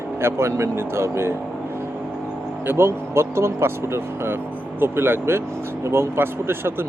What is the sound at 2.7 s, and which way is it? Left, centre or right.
Speech, right.